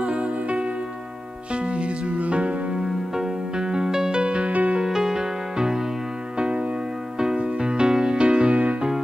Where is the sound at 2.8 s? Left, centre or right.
Centre.